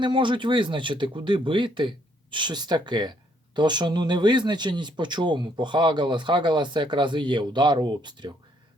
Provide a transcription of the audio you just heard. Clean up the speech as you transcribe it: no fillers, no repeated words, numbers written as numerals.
Не можуть визначити, куди бити, щось таке. То що, ну, невизначеність по чому? По Хагалас. Хагалас це якраз і є удар, обстріл.